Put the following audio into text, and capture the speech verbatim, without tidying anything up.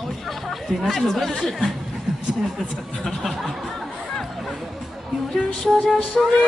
对，那这首歌就是现在歌词。有人说这是。